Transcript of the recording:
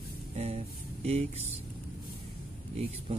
Fx x.